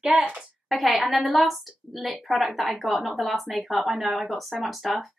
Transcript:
Get. Okay, and then the last lip product that I got, not the last makeup, I know I got so much stuff.